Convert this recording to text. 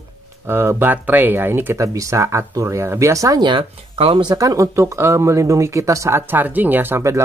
baterai ya. Ini kita bisa atur ya. Biasanya kalau misalkan untuk melindungi kita saat charging ya sampai